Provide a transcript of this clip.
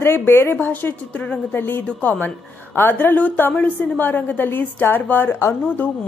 ಬೇರೆ ಭಾಷೆ ಚಿತ್ರರಂಗದಲ್ಲಿ ಇದು ಕಾಮನ್. ಅದರಲ್ಲೂ ತಮಿಳು ಸಿನಿಮಾ ರಂಗದಲ್ಲಿ ಸ್ಟಾರ್ ವಾರ್ ಅನ್ನೋದು.